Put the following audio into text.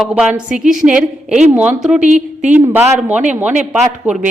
ভগবান শ্রীকৃষ্ণের এই মন্ত্রটি 3 বার মনে মনে পাঠ করবে।